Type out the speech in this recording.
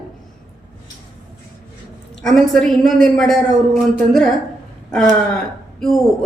ಆಮೇಲೆ ಸರಿ, ಇನ್ನೊಂದು ಏನು ಮಾಡ್ಯಾರ ಅವರು ಅಂತಂದ್ರೆ ಇವು.